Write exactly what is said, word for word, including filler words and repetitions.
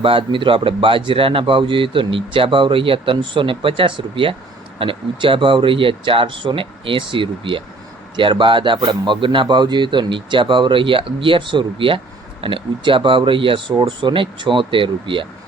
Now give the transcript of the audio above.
બાદ મિત્રો, આપણે બાજરાના ભાવ જોઈએ તો નીચા ભાવ રહ્યા ત્રણસો ને પચાસ રૂપિયા અને ઊંચા ભાવ રહ્યા ચારસો ને એંસી રૂપિયા. ત્યારબાદ આપણે મગના ભાવ જોઈએ તો નીચા ભાવ રહ્યા અગિયારસો રૂપિયા અને ઊંચા ભાવ રહ્યા સોળસો ને છોતેર રૂપિયા.